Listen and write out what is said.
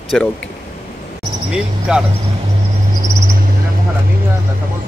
Cherokee. 1000 Car. Aquí tenemos a la niña, la estamos